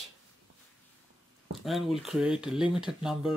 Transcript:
And we'll create a limited number